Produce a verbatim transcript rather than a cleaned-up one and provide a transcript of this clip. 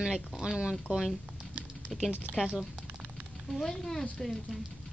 Like only one going like into the castle. Why is it going on squid every time?